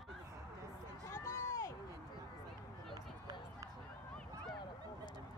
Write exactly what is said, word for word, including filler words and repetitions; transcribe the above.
It's got a full.